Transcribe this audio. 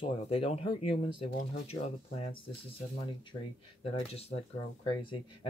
Soil. They don't hurt humans. They won't hurt your other plants. This is a money tree that I just let grow crazy.